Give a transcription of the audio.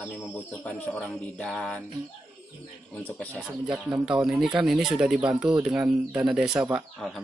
Kami membutuhkan seorang bidan untuk kesehatan. Semenjak 6 tahun ini kan ini sudah dibantu dengan dana desa, Pak.